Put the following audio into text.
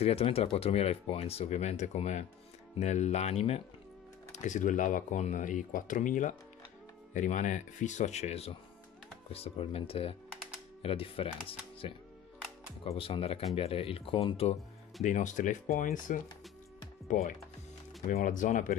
Direttamente da 4000 life points, ovviamente, come nell'anime che si duellava con i 4000, e rimane fisso acceso. Questa probabilmente è la differenza, sì. E qua possiamo andare a cambiare il conto dei nostri life points. Poi abbiamo la zona per